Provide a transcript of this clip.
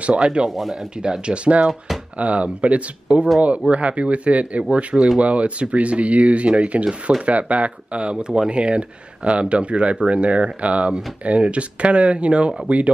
So I don't want to empty that just now, but it's overall, we're happy with it. It works really well. It's super easy to use. You know, you can just flick that back with one hand, dump your diaper in there, and it just kind of, you know, we don't